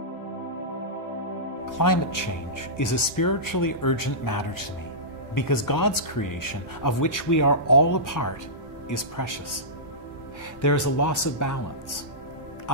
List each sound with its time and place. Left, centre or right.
1.8 s speech: left
10.6 s speech: left